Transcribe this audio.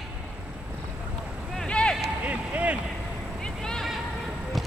In.